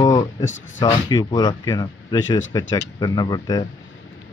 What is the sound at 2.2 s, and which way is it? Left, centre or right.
Speech, left.